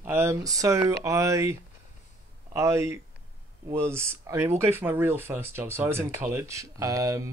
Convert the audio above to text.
So I was, I mean, we'll go for my real first job. So I was in college.